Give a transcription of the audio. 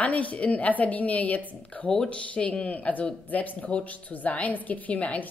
Nicht in erster Linie jetzt Coaching, also selbst ein Coach zu sein. Es geht vielmehr eigentlich